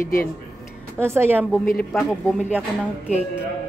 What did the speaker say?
Din. Tapos ayan, bumili ako ng cake.